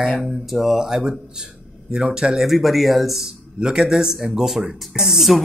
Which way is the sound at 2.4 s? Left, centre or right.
Centre.